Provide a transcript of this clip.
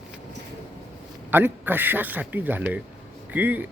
आणि कशासाठी झालं की?